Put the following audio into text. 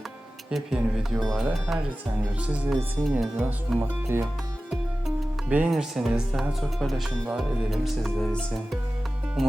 Yepyeni videoları her geçen gün sizler için yeniden sunmaktayım. Beğenirseniz daha çok paylaşımlar ederim sizler için.